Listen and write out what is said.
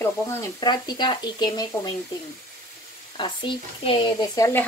Lo pongan en práctica y que me comenten. Así que desearles